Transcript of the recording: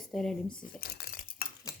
Gösterelim size.